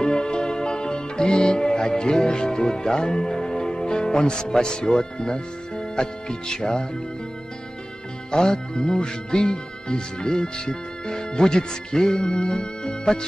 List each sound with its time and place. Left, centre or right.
0.0 s music: left
8.3 s speech: left